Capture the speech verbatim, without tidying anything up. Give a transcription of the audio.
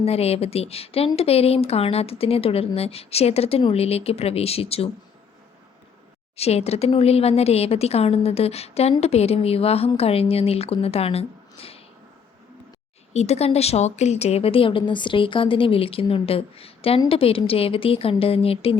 രേവതി രണ്ടുപേരെയും കാണാത്തതിനെ തുടർന്ന് ക്ഷേത്രത്തിനുള്ളിലേക്ക് പ്രവേശിച്ചു. ക്ഷേത്രത്തിനുള്ളിൽ വന്ന രേവതി കാണുന്നത് രണ്ടുപേരും വിവാഹം കഴിഞ്ഞ് നിൽക്കുന്നതാണ്. ഇത് കണ്ട ഷോക്കിൽ രേവതി അവിടുന്ന് ശ്രീകാന്തിനെ വിളിക്കുന്നുണ്ട്. രണ്ടുപേരും രേവതിയെ കണ്ട് ഞെട്ടി.